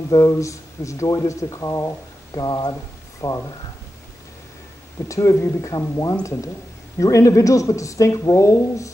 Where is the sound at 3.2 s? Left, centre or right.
Left.